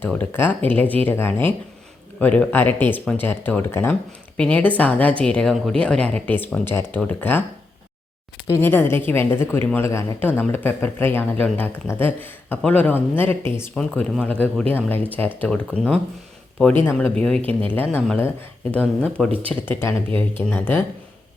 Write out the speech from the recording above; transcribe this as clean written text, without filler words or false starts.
കൊടുക്കുക. വലിയ ജീരകമാണേ, ഒരു അര ടീസ്പൂൺ ചേർത്ത് കൊടുക്കണം. പിന്നീട് സാദാ ജീരകം കൂടി ഒരു അര ടീസ്പൂൺ ചേർത്ത് കൊടുക്കുക. പിന്നീട് അതിലേക്ക് വേണ്ടത് കുരുമുളകാണ് കേട്ടോ. നമ്മൾ പെപ്പർ ഫ്രൈ ആണല്ലോ ഉണ്ടാക്കുന്നത്. അപ്പോൾ ഒരു 1.5 ടീസ്പൂൺ കുരുമുളക് കൂടി നമ്മളതിൽ ചേർത്ത് കൊടുക്കുന്നു. പൊടി നമ്മൾ ഉപയോഗിക്കുന്നില്ല, നമ്മൾ ഇതൊന്ന് പൊടിച്ചെടുത്തിട്ടാണ് ഉപയോഗിക്കുന്നത്.